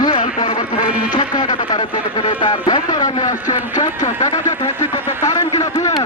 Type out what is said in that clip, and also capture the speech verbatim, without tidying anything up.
জুয়েল পরবর্তী বলে যদি ছক্কা হাঁকাতে পারেন, তিনি তিনি তার লম্বা রান নিয়ে আসছেন চকচক। দেখা যাক হ্যাট্রিক করতে পারেন কিনা জুয়েল।